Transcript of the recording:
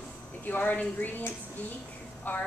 If you are an ingredients geek, our